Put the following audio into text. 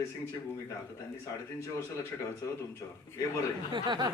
जयसिंगची भूमिका, आता त्यांनी 350 वर्ष लक्ष ठेवायचं हो तुमच्यावर, हे बरं आहे.